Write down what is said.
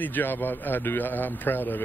Any job I do, I'm proud of it.